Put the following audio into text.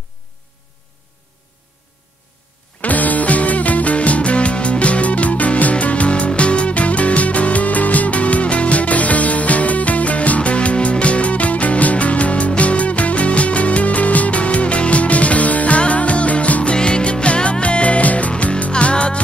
I don't know what you think about me. I